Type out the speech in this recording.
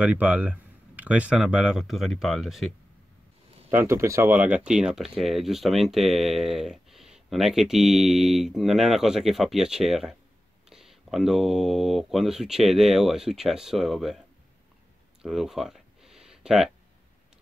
Di palle. Questa è una bella rottura di palle, sì. Tanto pensavo alla gattina perché giustamente non è una cosa che fa piacere. Quando succede, oh, è successo e vabbè, lo devo fare. Cioè,